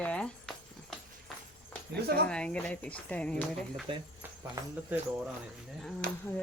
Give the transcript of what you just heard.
ഭയങ്കരമായിട്ട് ഇഷ്ടമായി ഇവിടെ. പണ്ടത്തെ ഡോറാണ് ഇതിന്റെ. അതെ.